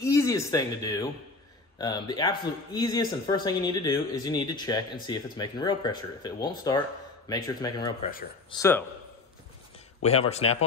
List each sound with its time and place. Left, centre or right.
0.0 s speech: centre
10.0 s speech: left